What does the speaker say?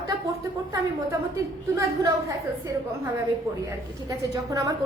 পড়তে পড়তে আমি মোটামুটি তুনা ধুনা উঠায় ফেলছি, এরকম ভাবে আমি পড়ি আর কি, ঠিক আছে? যখন আমার